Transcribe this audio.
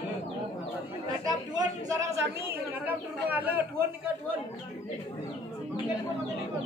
Natap duun sareng sami, natap durmangala, duun nika duun.